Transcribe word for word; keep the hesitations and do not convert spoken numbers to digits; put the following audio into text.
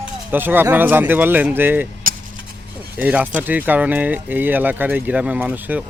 দর্শক, আপনারা জানতে পারলেন যে এই রাস্তাটির কারণে এই এলাকার এই গ্রামের মানুষের।